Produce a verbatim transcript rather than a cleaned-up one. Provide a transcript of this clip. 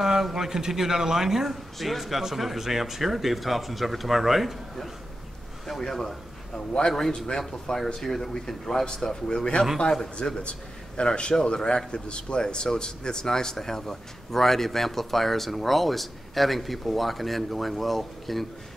Uh, want to continue down the line here? He's got some of his amps here. Dave Thompson's over to my right. Yeah, yeah, we have a, a wide range of amplifiers here that we can drive stuff with. We have Mm-hmm. five exhibits at our show that are active displays, so it's, it's nice to have a variety of amplifiers, and we're always having people walking in going, well, can